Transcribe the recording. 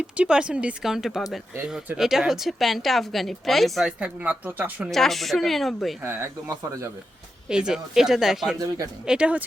50% ডিসকাউন্টে পাবেন। এই হচ্ছে। এটা হচ্ছে প্যান্টটা আফগানি, প্রাইস প্রাইস থাকবে মাত্র 499 টাকা। 499। হ্যাঁ, একদম অফারে যাবে। এই যে এটা দেখেন, পাঞ্জাবি কাটিং। এটা হচ্ছে।